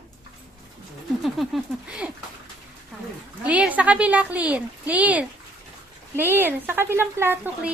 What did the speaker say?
Clear, sa kabila, clear. Clear. Clear. Sa kabilang plato, clear.